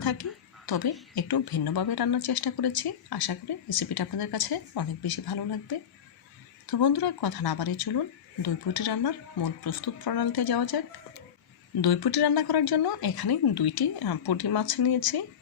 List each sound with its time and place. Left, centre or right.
0.0 s a sound: left
1.1 s speech: left
11.8 s speech: left